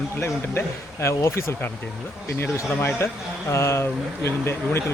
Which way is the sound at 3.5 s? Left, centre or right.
Left.